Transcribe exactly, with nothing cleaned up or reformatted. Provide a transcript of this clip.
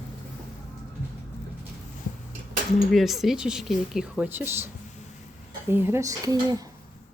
Набір свічечки, які хочеш. Іграшки є.